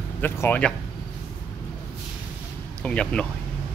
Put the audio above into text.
Rất khó nhập, không nhập nổi.